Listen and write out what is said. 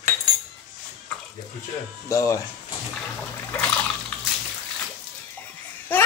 Я включаю. Давай.